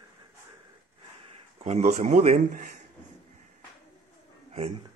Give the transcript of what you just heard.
Cuando se muden, ¿ven?